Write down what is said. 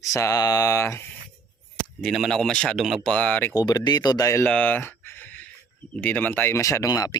Sa di naman ako masyadong nagpa-recover dito dahil di naman tayo masyadong na.